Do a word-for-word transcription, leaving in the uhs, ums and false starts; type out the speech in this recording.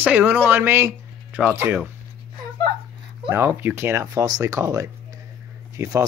Say Uno on me? Draw two. Nope, you cannot falsely call it. If you falsely